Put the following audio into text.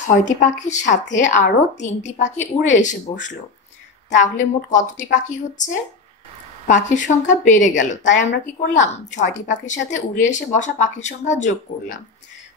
6টি পাখির সাথে আরো 3টি পাখি উড়ে এসে বসলো, তাহলে মোট কতটি পাখি হচ্ছে? পাখির সংখ্যা বেড়ে গেল। তাই আমরা কি করলাম? 6টি পাখির সাথে উড়ে এসে বসা পাখির সংখ্যা যোগ করলাম।